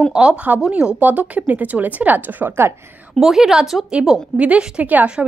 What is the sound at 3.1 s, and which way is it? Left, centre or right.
A woman's voice, centre.